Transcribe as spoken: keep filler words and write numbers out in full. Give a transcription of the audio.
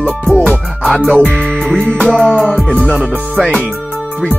Or poor. I know three gods and none of the same. Three.